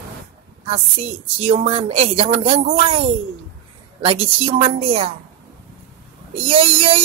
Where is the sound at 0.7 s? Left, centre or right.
Right.